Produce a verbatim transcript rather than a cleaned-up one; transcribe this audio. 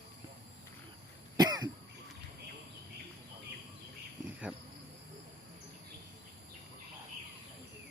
นี่ครับ